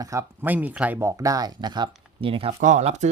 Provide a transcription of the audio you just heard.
นะครับ ไม่มีใครบอกได้นะครับ นี่นะครับก็รับซื้อ